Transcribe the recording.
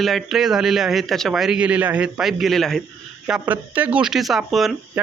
आहे, ट्रे झालेले आहेत, त्याच्या वायरी गेलेल्या आहेत, पाईप गेलेले आहेत. या प्रत्येक गोष्टीचा आपण या.